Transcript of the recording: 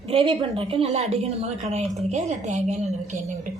Gravy பண்ணுறதுக்கு நல்லா அடிகனமான கடாய் எடுத்துருக்கேன். அதில் தேவையான அளவுக்கு எண்ணெய் விட்டு.